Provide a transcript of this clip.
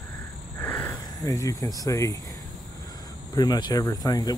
As you can see, pretty much everything that